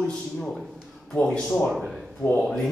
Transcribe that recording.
Il Signore può risolvere, può lenire.